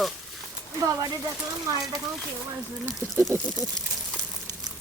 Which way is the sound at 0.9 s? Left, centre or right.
Right.